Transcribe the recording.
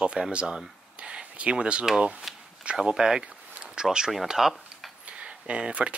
Off Amazon. It came with this little travel bag, drawstring on top, and for the